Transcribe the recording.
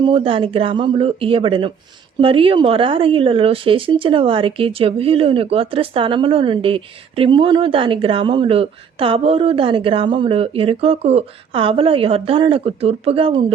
దాని గ్రామములు ఇయ్యబడెను. మరియు మెరారీయులలో శేషించిన వారికి జెబూలూను గోత్రస్థానములో నుండి రిమ్మోను దాని గ్రామములు, తాబోరు దాని గ్రామములు, యెరికోకు ఆవల యొర్దానునకు తూర్పుగా ఉండు.